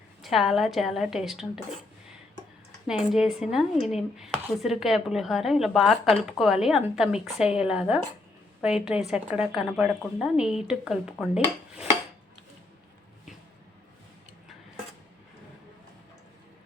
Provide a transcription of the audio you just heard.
చాలా చాలా టేస్ట్ ఉంటుంది. నేను చేసిన ఇది ఉసిరికాయ పులిహోర ఇలా బాగా కలుపుకోవాలి, అంతా మిక్స్ అయ్యేలాగా. వైట్ రైస్ ఎక్కడా కనపడకుండా నీట్గా కలుపుకోండి.